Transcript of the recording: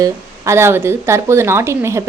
அதாவது தற்போது நாட்டின் மிக.